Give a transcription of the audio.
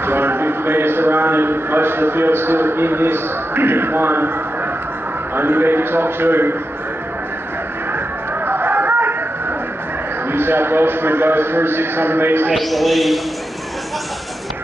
250 metres to run, and most of the field still in this one. Only beat the top two. New South Welshman goes through 600 metres, takes the lead.